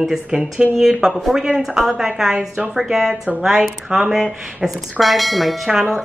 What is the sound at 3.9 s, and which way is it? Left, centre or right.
A woman's voice, centre.